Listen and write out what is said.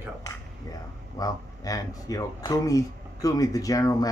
Cup. Yeah, well, and you know, Kumi, the general